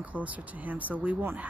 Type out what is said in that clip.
Closer to Him, so we won't